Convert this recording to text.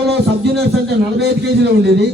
Sub juniors అంటే 45 కేజీలు ఉండేది.